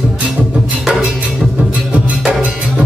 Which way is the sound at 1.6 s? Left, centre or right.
Right.